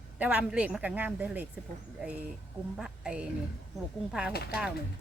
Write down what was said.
แต่ว่าเลขมันก็งามได้อเลข16ไอ้กุมภาไอ้นี่6 กุมภา69นี่